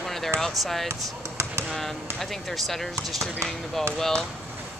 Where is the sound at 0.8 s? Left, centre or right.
Right.